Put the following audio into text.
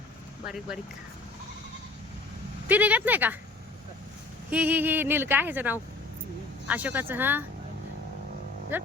बारीक बारीक. ती निघत नाही का? ही ही ही नील काय ह्याचं नाव अशोकाचं? हा. जर.